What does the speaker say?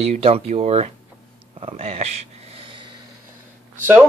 You dump your ash. So